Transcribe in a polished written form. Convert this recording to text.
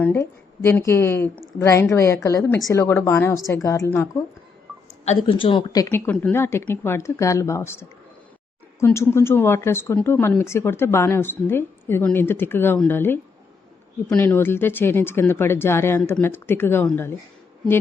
అండి. దీనికి గ్రైండర్ వేయక్కర్లేదు, మిక్సీలో కూడా బాగానే వస్తాయి గారెలు నాకు. అది కొంచెం ఒక టెక్నిక్ ఉంటుంది, ఆ టెక్నిక్ వాడితే గారెలు బాగా వస్తాయి. కొంచెం కొంచెం వాటర్ వేసుకుంటూ మనం మిక్సీ కొడితే బాగానే వస్తుంది. ఇదిగోండి, ఇంత తిక్కుగా ఉండాలి. ఇప్పుడు నేను వదిలితే చేయి నుంచి కింద పడే జారే అంత తిక్కుగా ఉండాలి.